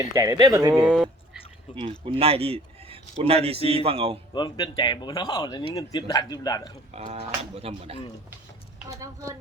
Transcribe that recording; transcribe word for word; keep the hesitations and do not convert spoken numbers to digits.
เป็นใจได้เด้อบัดนี้ อืมคุณนายที่ คุณนายที่ซีฟังเอา ว่ามันเป็นใจบ่เนาะอันนี้เงินสิบล้านสิบล้าน อ่าบ่ธรรมดา อืม พอต้องขึ้น.